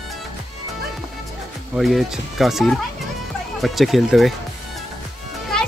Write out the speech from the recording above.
और ये छत का सीन, बच्चे खेलते हुए।